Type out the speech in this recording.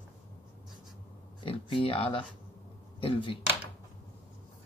ال P على ال V.